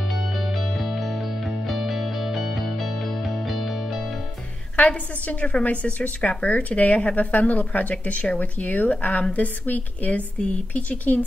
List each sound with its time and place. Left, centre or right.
0.1 s music: centre
4.7 s a woman's voice: left